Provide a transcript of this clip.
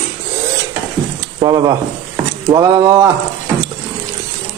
वाह वाह वाह वाह वाह वाह।